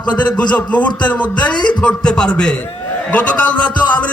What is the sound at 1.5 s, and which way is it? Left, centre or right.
Speech, left.